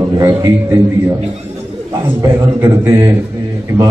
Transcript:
हकीक दे दिया। बाज़ बयान करते हैं इमाम।